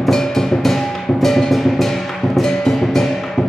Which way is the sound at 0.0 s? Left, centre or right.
Centre.